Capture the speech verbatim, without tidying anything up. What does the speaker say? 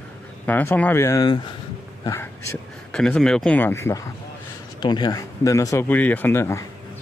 南方那边啊，肯定是没有供暖的，冬天冷的时候估计也很冷啊。